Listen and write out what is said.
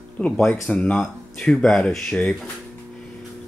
Little bike's in not too bad a shape.